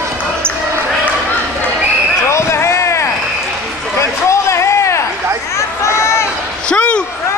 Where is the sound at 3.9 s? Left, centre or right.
Left.